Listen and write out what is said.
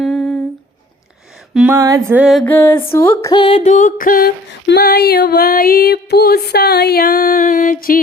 माझ ग सुख दुःख मायबाई पुसायाची.